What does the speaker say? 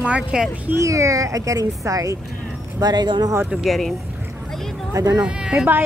Market here. I get inside, but I don't know how to get in. I don't know. May bayad.